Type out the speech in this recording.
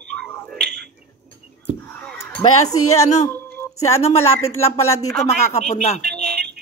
Baya si ano malapit lang pala dito makakapunta.